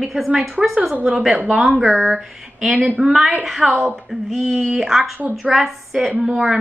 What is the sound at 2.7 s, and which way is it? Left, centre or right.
Speech, right.